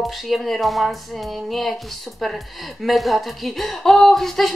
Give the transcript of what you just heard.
Przyjemny romans, nie jakiś super mega taki, o, jesteśmy.